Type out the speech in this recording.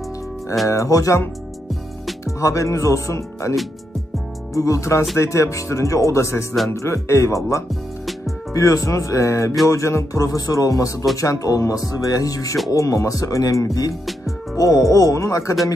Hocam haberiniz olsun, hani Google Translate'e yapıştırınca o da seslendiriyor. Eyvallah. Biliyorsunuz bir hocanın profesör olması, doçent olması veya hiçbir şey olmaması önemli değil. O onun akademik.